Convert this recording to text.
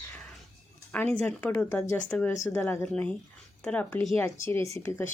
आणि झटपट होतात, जास्त वेळसुद्धा लागत नाही. तर आपली ही आजची रेसिपी कशी